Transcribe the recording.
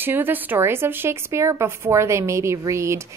To the stories of Shakespeare before they maybe read